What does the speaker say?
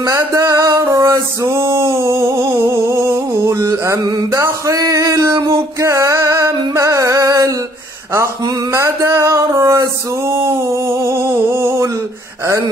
الرسول أمدح المكمل، أحمد الرسول.